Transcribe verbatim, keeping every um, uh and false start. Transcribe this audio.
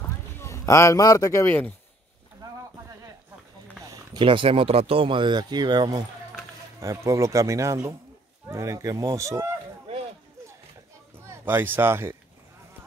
Ah, el martes que viene. Aquí le hacemos otra toma desde aquí, veamos al pueblo caminando. Miren qué hermoso paisaje.